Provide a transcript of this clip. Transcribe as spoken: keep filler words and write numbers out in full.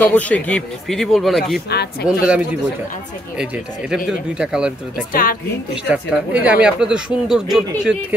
অবশ্যই gift, free বলবো না, গিফট। আচ্ছা, বোনদের আমি দিব এটা। আচ্ছা, এই যে এটা, এটার ভিতরে দুইটা কালার ভিতরে দেখেন স্টারটা। এই যে আমি আপনাদের সৌন্দর্য।